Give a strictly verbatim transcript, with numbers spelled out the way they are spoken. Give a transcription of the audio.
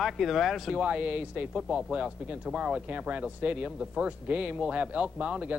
Hockey, the Madison W I A A state football playoffs begin tomorrow at Camp Randall Stadium. The first game will have Elk Mound against